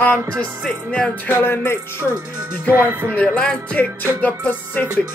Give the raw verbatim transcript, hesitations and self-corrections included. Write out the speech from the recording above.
I'm just sitting there and telling it true. You're going from the Atlantic to the Pacific.